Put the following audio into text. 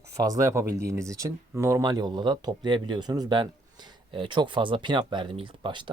Fazla yapabildiğiniz için normal yolla da toplayabiliyorsunuz. Ben çok fazla pin-up verdim ilk başta.